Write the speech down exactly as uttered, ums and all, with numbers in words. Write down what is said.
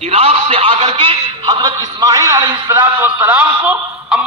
Iraq से आकर के हजरत इस्माइल अलैहिस्सलाम को।